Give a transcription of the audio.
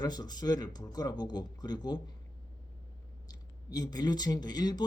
갈수록 수혜를 볼 거라 보고, 그리고 이 value chain도 일본.